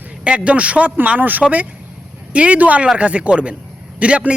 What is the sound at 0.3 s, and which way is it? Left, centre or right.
Speech, right.